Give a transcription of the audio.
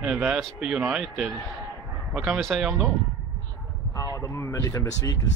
Väsby United. Vad kan vi säga om dem? Ja, de är en liten besvikelse.